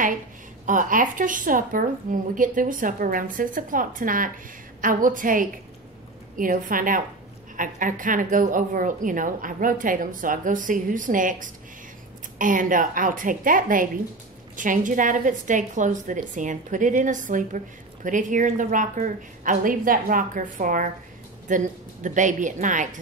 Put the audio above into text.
After supper, when we get through with supper around 6 o'clock tonight, I will take, you know, find out, I kind of go over, you know, I rotate them, so I go see who's next, and I'll take that baby, change it out of its day clothes that it's in, put it in a sleeper, put it here in the rocker. I leave that rocker for the baby at night.